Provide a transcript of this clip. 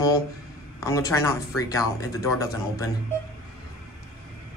I'm gonna try not to freak out if the door doesn't open.